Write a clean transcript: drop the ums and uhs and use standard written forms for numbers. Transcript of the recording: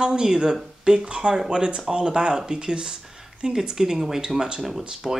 Tell you the big part, what it's all about, because I think it's giving away too much and it would spoil.